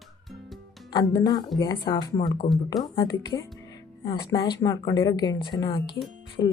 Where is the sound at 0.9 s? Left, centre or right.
Centre.